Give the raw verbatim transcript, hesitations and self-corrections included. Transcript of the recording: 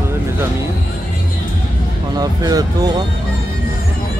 Mes amis, on a fait le tour.